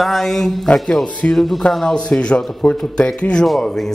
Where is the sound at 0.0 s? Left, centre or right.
Centre.